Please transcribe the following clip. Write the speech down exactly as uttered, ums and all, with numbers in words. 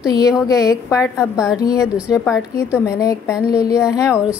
तो ये हो गया एक पार्ट। अब बारी है दूसरे पार्ट की। तो मैंने एक पैन ले लिया है और।